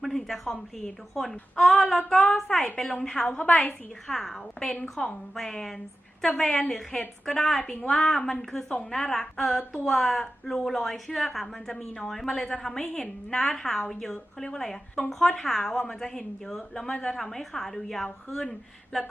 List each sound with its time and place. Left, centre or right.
0.0 s a woman's voice: centre; by 3.8 s left
4.1 s a woman's voice: centre